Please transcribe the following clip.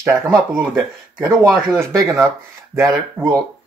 Stack them up a little bit. Get a washer that's big enough that it will